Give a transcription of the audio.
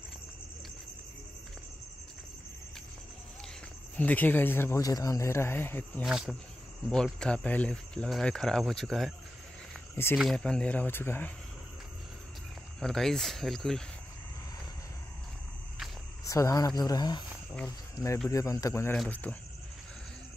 देखिएगा इधर बहुत ज़्यादा अंधेरा है। यहाँ पे बल्ब था पहले, लग रहा है ख़राब हो चुका है, इसीलिए यहाँ पे अंधेरा हो चुका है। और गाइस बिल्कुल सावधान आप लोग रहें और मेरे वीडियो पर अंत तक बने रहें दोस्तों।